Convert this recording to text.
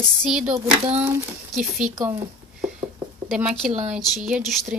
Tecido, algodão, que ficam demaquilante e adstringente.